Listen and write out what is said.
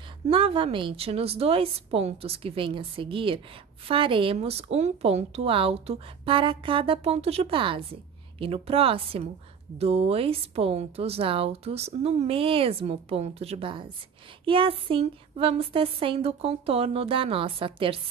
Novamente, nos dois pontos que vêm a seguir, faremos um ponto alto para cada ponto de base. E no próximo, dois pontos altos no mesmo ponto de base. E assim, vamos tecendo o contorno da nossa terceira.